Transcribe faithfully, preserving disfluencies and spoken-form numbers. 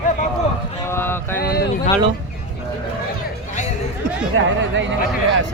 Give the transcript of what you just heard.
કાંઈ વાંધો નહીં, હાલો.